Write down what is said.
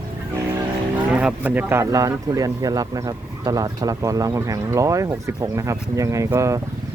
นี่ครับบรรยากาศร้านทุเรียนเฮียรักนะครับ ตลาดพารากอนรามคำแหง166 นะครับ ยังไงก็